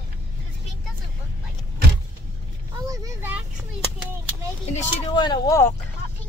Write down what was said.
Because pink doesn't look like that. Oh, it is actually pink. Maybe And she do want to walk. Hot pink.